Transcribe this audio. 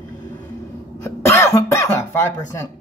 5%